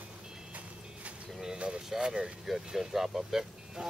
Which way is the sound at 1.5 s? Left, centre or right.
Right.